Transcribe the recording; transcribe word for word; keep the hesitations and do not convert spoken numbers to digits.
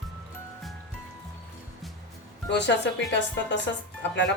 डोशाचं पीठ असतं तसंच आपल्याला.